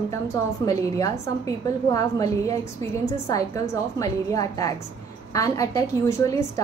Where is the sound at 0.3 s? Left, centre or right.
Centre.